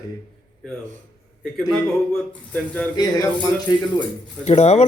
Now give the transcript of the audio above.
کیا بات۔ ایہہ کنا کو ہوؤگا؟ 3-4 کلو؟ ایہہ ہیگا 5-6 کلو ہے جی۔ کیہڑا؟